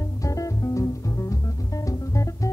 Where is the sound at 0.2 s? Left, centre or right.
Left.